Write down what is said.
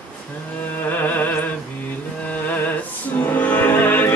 Fabulous.